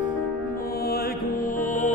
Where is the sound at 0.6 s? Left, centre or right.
Left.